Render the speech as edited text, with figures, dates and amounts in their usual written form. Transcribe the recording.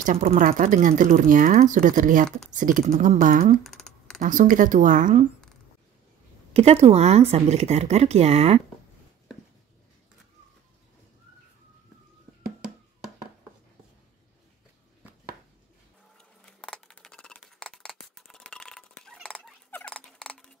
Campur merata dengan telurnya, sudah terlihat sedikit mengembang. Langsung kita tuang. Kita tuang sambil kita aduk-aduk ya.